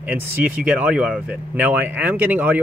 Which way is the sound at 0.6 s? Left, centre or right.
Right.